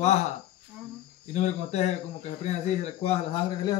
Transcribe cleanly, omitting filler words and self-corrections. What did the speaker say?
Cuaja. Y no mire como usted, como que se prende así, se le cuaja la sangre, se le